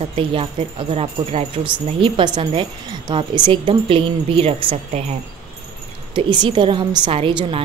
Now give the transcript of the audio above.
सकते हैं, या फिर अगर आपको ड्राई फ्रूट्स नहीं पसंद है तो आप इसे एकदम प्लेन भी रख सकते हैं। तो इसी तरह हम सारे जो नान